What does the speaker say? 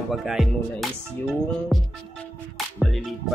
Pagkain muna is yung maliliit pa.